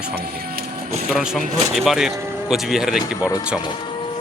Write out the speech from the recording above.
সংঘে। উত্তরণ সংঘ এবারের কোচবিহারের একটি বড় চমক।